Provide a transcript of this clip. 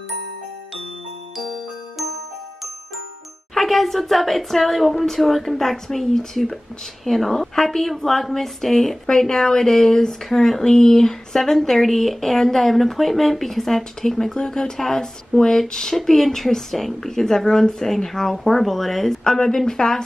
Hi guys, what's up? It's Natalie. Welcome back to my YouTube channel. Happy Vlogmas day. Right now it is currently 7:30 and I have an appointment because I have to take my glucose test, which should be interesting because everyone's saying how horrible it is. I've been fasting.